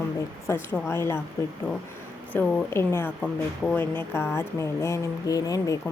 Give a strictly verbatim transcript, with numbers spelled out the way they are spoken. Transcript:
First oil ಹಾಕ್ಬಿಟ್ಟು, so ಎಣ್ಣೆ ಹಾಕ್ಕೊಬೇಕು. ಎಣ್ಣೆ ಕಾದ್ಮೇಲೆ ನಿಮ್ಗೆ ಏನೇನು ಬೇಕು.